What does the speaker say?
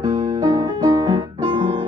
(no speech)